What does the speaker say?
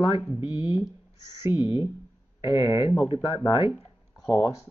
B, C and multiplied by cos.